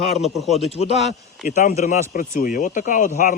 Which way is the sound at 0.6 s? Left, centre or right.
Left.